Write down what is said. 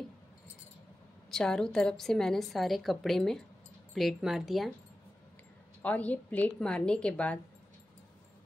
चारों तरफ से मैंने सारे कपड़े में प्लेट मार दिया और ये प्लेट मारने के बाद।